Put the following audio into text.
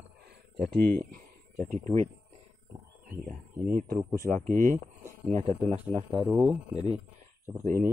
Jadi duit. Nah, ya, ini terubus lagi, ini ada tunas-tunas baru. Jadi seperti ini.